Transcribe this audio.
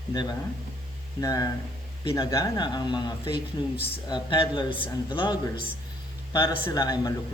'Di ba? Na pinagana ang mga fake news peddlers and vloggers para sila ay maluklok.